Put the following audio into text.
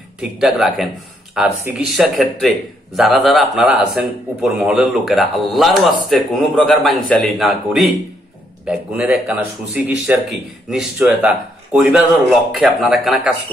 ঠিকঠাক রাখেন। আর চিকিৎসা ক্ষেত্রে যারা যারা আপনারা আছেন উপর মহলের লোকেরা, আল্লাহর ওয়াস্তে কোনো প্রকার বাঞ্চালি না করি বেগুনের একখানা সুচিকিৎসার কি নিশ্চয়তা করিবার লক্ষ্যে আপনারা একখানা কাজ।